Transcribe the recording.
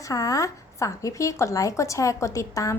คะ ฝากพี่ๆ กดไลค์ กดแชร์ กดติดตาม